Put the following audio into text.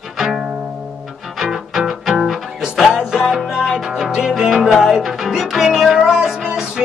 The stars at night are dim bright, deep in your eyes, Miss.